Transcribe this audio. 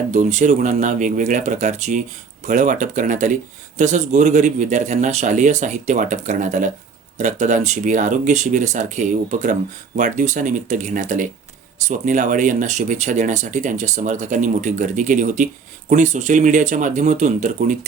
200 रुग्णांना वेगवेगळ्या प्रकारची फळं वाटप करण्यात आली. तसंच गोरगरीब विद्यार्थ्यांना शालेय साहित्य वाटप करण्यात आलं. रक्तदान शिबिर, आरोग्य शिबिर सारखे उपक्रम वाढदिवसानिमित्त घेण्यात आले. स्वप्नील आवाडे यांना शुभेच्छा देण्यासाठी त्यांच्या समर्थकांनी मोठी गर्दी केली होती. कुणी सोशल मीडियाच्या माध्यमातून तर कुणी.